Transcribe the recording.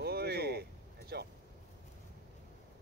おい。よいしょ。